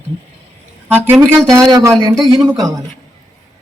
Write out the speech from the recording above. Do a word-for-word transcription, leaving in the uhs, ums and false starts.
ఆ కెమికల్ తయారవ్వాలి అంటే ఇనుము కావాలి.